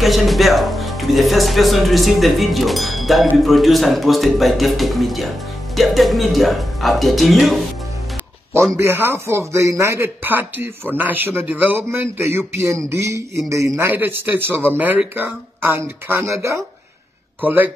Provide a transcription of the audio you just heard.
Bell to be the first person to receive the video that will be produced and posted by Davi-Tech Media. Davi-Tech Media, updating you. On behalf of the United Party for National Development, the UPND in the United States of America and Canada, collectively.